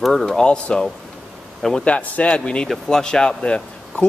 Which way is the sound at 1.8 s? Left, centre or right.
Left.